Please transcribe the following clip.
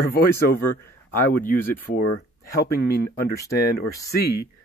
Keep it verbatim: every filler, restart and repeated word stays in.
A voiceover, I would use it for helping me understand or see.